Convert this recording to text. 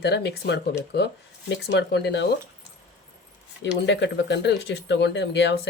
ಥರ ಮಿಕ್ಸ್ ಮಾಡ್ಕೋಬೇಕು. ಮಿಕ್ಸ್ ಮಾಡ್ಕೊಂಡು ನಾವು ಈ ಉಂಡೆ ಕಟ್ಟಬೇಕಂದ್ರೆ ಇಷ್ಟಿಷ್ಟು ತೊಗೊಂಡು ನಮಗೆ ಯಾವ.